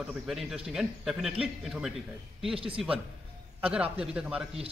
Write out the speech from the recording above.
Topic very interesting and definitely informative है। TSTC 1, अगर आपने अभी तक हमारा